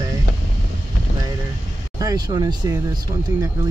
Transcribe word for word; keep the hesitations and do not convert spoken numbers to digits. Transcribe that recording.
Later. I just want to say this one thing that really